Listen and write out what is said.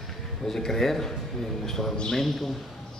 Pues de creer en nuestro argumento.